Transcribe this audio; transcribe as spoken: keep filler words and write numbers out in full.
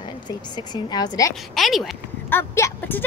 I sleep sixteen hours a day. Anyway, um, yeah, but today.